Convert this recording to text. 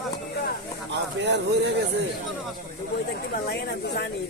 Pair হয়ে গেছে। বই থাকতে ভালো লাগে না তো জানি।